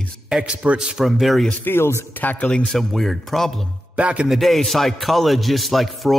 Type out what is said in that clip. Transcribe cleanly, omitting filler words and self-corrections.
Experts from various fields tackling some weird problem. Back in the day, psychologists like Freud